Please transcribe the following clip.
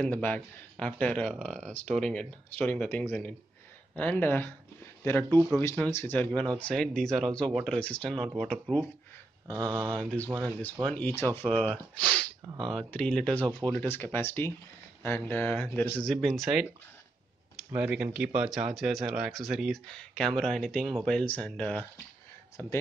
In the bag after storing the things in it. And there are two provisionals which are given outside. These are also water resistant, not waterproof. This one and this one, each of 3 liters or 4 liters capacity. And there is a zip inside where we can keep our chargers and our accessories, camera, anything, mobiles and something.